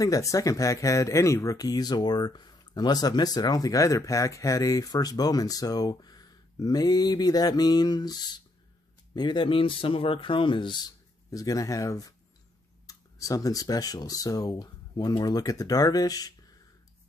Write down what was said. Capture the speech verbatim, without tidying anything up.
Think that second pack had any rookies, or unless I've missed it, I don't think either pack had a first Bowman. So maybe that means, maybe that means some of our chrome is, is gonna have something special. So one more look at the Darvish.